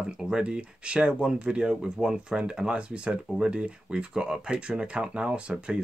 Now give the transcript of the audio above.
Haven't already, share one video with one friend, and as we said already, we've got a Patreon account now, so please.